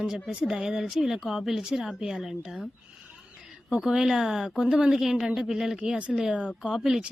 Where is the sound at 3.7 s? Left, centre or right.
Centre.